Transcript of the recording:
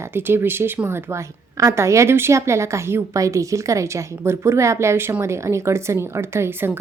तिचे विशेष महत्त्व आहे. आता या दिवशी आपल्याला काही उपाय देखील करायचे आहे. भरपूर वेळा आपल्या आयुष्यामध्ये अनेक अडचणी, अडथळे, संकट.